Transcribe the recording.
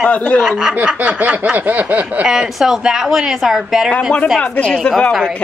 And so that one is our better than sex cake. And what about this is the velvet